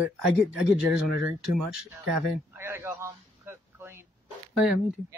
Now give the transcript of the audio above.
I get jitters when I drink too much caffeine. I gotta go home, cook, clean. Oh yeah, me too.